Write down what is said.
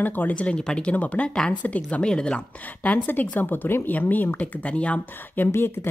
காலேஜில் இங்கே படிக்கணும் அப்படின்னா டான்செட் எக்ஸாமே எழுதலாம். டான்செட் எக்ஸாம் பொறுத்தவரையும் எம்இ எம்டெக் தனியாக, எம்பிஏக்கு.